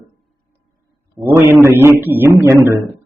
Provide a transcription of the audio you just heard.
ஓ என்று இயக்கி இம் என்று.